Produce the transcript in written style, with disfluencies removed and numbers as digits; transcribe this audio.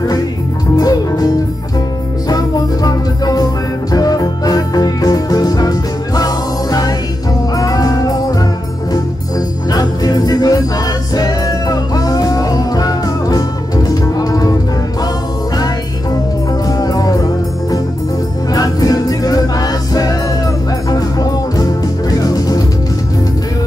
Green. Woo! Someone's locked the door and took the key, 'cause I'm feeling all right, all right. I'm feeling too good myself. All right, all right, all right. I'm feeling too good myself. Last time. All right. Here we go.